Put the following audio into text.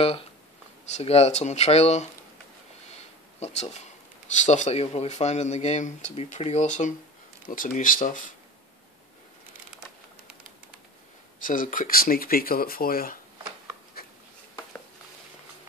It's the guy that's on the trailer. Lots of stuff that you'll probably find in the game to be pretty awesome. Lots of new stuff. So there's a quick sneak peek of it for you.